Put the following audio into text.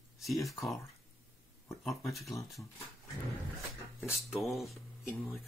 CF card with Art Magic Lantern installed in my